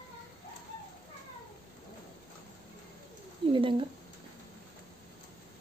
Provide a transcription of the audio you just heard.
ఈ విధంగా.